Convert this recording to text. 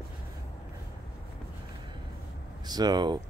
So